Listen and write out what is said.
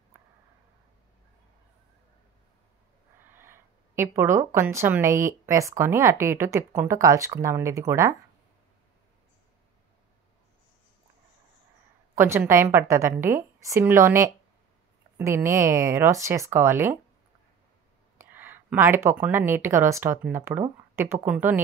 ఇప్పుడు కొంచెం నెయ్యి వేసుకొని అటు ఇటు తిప్పుకుంటూ కాల్చుకుందామండి. ఇది కూడా కొంచెం టైం పడుతుందండి. సిమ్లోనే దీన్ని రోస్ట్ చేసుకోవాలి. మాడిపోకుండా నీట్గా రోస్ట్ అవుతుంది. అప్పుడు తిప్పుకుంటూ.